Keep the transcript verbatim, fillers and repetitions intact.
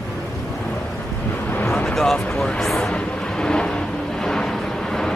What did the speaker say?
On the golf course.